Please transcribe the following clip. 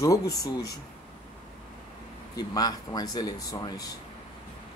Jogo sujo que marcam as eleições.